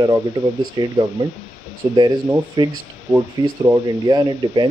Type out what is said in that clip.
Prerogative of the state government. So there is no fixed court fees throughout India, and it depends.